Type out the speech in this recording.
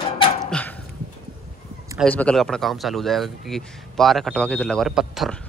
इसमें कल अपना काम चालू हो जाएगा, क्योंकि पार कटवा के इधर लगा रहे पत्थर।